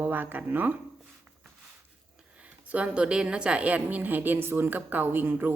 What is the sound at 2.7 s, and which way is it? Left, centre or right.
A woman's voice, centre.